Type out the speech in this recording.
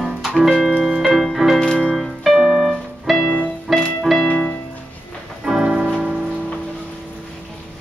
(no speech)